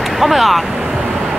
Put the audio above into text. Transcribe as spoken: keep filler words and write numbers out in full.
Oh my god.